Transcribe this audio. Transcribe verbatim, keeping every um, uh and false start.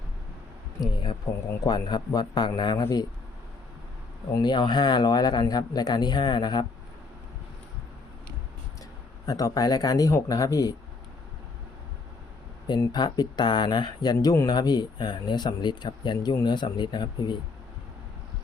นี่ครับผงของขวัญครับ วัดปากน้ำครับพี่ องค์นี้เอาห้าร้อยแล้วกันครับ รายการที่ห้านะครับ อ่ะต่อไปรายการที่หกนะครับพี่ เป็นพระปิดตานะ ยันยุ่งนะครับพี่ อ่า เนื้อสำริดครับ ยันยุ่งเนื้อสำริดนะครับพี่พี่